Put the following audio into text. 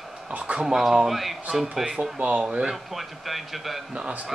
Oh, come on. Simple football here. Not asking.